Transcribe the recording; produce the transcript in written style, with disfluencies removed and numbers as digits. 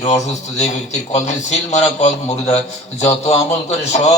অসুস্থ, যে ব্যক্তির কলবে সিল মারা, কলব মুর্দা, যত আমল করে সব।